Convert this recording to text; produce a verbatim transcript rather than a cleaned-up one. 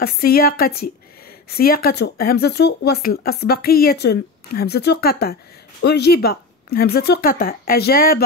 السياقة، سياقة همزة وصل، أسبقية همزة قطع، أعجب همزة قطع، أجاب.